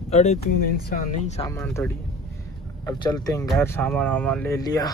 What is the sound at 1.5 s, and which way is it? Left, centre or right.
Speech, centre.